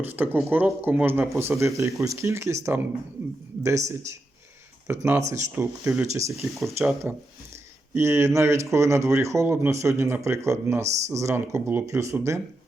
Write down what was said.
В таку коробку можна посадити якусь кількість, там 10-15 штук, дивлячись, які курчата. І навіть коли на дворі холодно, сьогодні, наприклад, у нас зранку було +1.